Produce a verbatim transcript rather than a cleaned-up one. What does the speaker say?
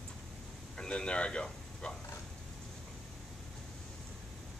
And then there I go, gone.